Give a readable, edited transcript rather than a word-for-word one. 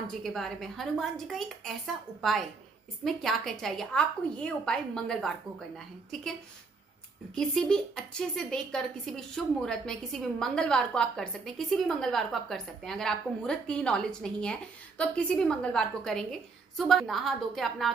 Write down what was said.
जी के बारे में, हनुमान जी का एक ऐसा उपाय, इसमें क्या करना चाहिए आपको, ये उपाय मंगलवार को करना है, ठीक है। किसी भी अच्छे से देखकर, किसी भी शुभ मुहूर्त में, किसी भी मंगलवार को आप कर सकते हैं, किसी भी मंगलवार को आप कर सकते हैं। अगर आपको मुहूर्त की नॉलेज नहीं है तो आप किसी भी मंगलवार को करेंगे। सुबह नहा धो के अपना